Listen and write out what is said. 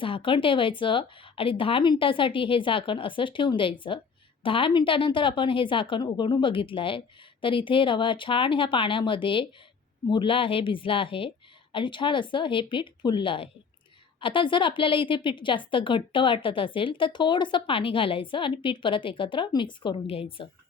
झाकण ठेवायचं आणि 10 मिनिटासाठी हे झाकण असंच ठेवून द्यायचं. 10 मिनिटानंतर आपण हे झाकण उघडून बघितलं आहे तर इथे रवा छान ह्या पाण्यामध्ये मुरला आहे, भिजला आहे आणि छान असं हे पीठ फुललं आहे. आता जर आपल्याला इथे पीठ जास्त घट्ट वाटत असेल तर थोडंसं पाणी घालायचं आणि पीठ परत एकत्र मिक्स करून घ्यायचं.